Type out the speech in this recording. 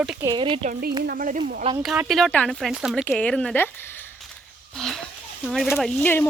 കയറിയിട്ടുണ്ട്. ഇനി നമ്മളൊരു മുളങ്കാട്ടിലോട്ടാണ് ഫ്രണ്ട്സ് നമ്മൾ കയറുന്നത്. ഞങ്ങളിവിടെ വലിയൊരു